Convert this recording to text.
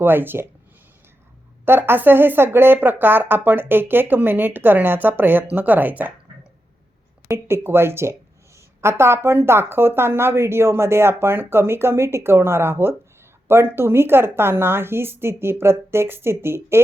टिकवायची आहे. तर असं हे सगळे प्रकार आपण एक एक मिनिट करण्याचा प्रयत्न करायचा आहे, टिकवायचे. आता आपण दाखवताना व्हिडिओमध्ये आपण कमी कमी टिकवणार आहोत, पण तुम्ही करताना ही स्थिती, प्रत्येक स्थिती.